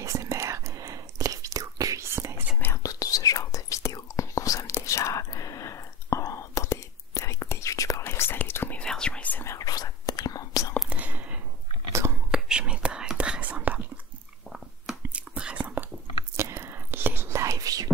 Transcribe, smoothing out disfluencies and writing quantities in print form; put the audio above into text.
ASMR, les vidéos cuisine ASMR, tout ce genre de vidéos qu'on consomme déjà avec des youtubeurs lifestyle et tout, mes versions ASMR, je trouve ça tellement bien. Donc je mettrai très sympa. Très sympa. Les lives.